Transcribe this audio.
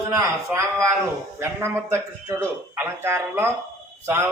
స్వామివారు వెన్నముద్ద కృష్ణుడు అలంకారంలో.